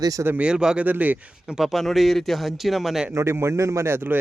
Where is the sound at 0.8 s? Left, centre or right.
Right.